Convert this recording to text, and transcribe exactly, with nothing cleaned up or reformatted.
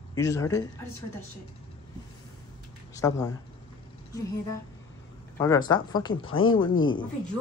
You just heard it? I just heard that shit. Stop lying. You hear that? My girl, stop fucking playing with me.